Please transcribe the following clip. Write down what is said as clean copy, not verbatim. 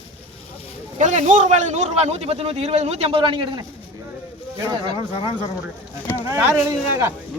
கேளுங்க. 100 ரூபாய், 100 ரூபாய், 110, 120, 150 ரூபா நீங்க எடுங்க. சார் எழுதுங்க.